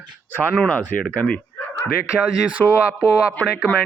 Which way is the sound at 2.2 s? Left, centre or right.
Right.